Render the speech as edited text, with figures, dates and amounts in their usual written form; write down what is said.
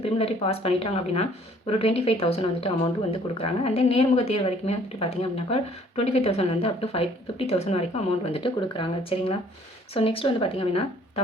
Preliminary pass பண்ணிட்டாங்க அப்படின்னா ஒரு 25,000 வந்துட்டு அமௌண்ட் வந்து கொடுக்குறாங்க. அண்ட் then நேர்முக தேர்வு வரைக்குமே வந்துட்டு பார்த்தீங்க அப்படின்னாக்கா 25,000 வந்து அப் டு 50,000 வரைக்கும் அமௌண்ட் வந்துட்டு கொடுக்குறாங்க. சரிங்களா? ஸோ நெக்ஸ்ட் வந்து பார்த்திங்க அப்படின்னா